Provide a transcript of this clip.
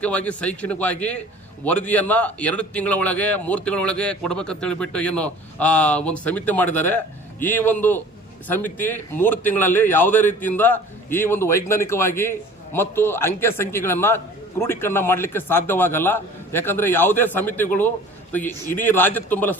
ಶೈಕ್ಷಣಿಕವಾಗಿ ವರದಿಯನ್ನ 2 ತಿಂಗಳ ಒಳಗೆ, 3 ತಿಂಗಳ ಒಳಗೆ ಕೊಡಬೇಕಂತ ಹೇಳಿಬಿಟ್ಟು ಏನು ಒಂದು ಸಮಿತಿ ಮಾಡಿದ್ದಾರೆ. ಈ ಒಂದು ಸಮಿತಿ 3 ತಿಂಗಳಲ್ಲಿ ಯಾವುದೇ ರೀತಿಯಿಂದ ಈ ಒಂದು ವೈಜ್ಞಾನಿಕವಾಗಿ ಮತ್ತು ಅಂಕೆ ಸಂಖ್ಯೆಗಳನ್ನ ಕ್ರೋಢೀಕರಣ ಮಾಡಲಿಕ್ಕೆ ಸಾಧ್ಯವಾಗಲ್ಲ. ಯಾಕಂದ್ರೆ ಯಾವುದೇ ಸಮಿತಿಗಳು ಇಡೀ ರಾಜ್ಯ ತುಂಬ.